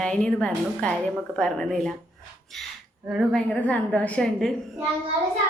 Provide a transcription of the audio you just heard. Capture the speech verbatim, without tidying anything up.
ഇനിയെന്ന് പറഞ്ഞു, കാര്യമൊക്കെ പറഞ്ഞില്ല. അതുകൊണ്ട് ഭയങ്കര സന്തോഷമുണ്ട്. ഞങ്ങള്.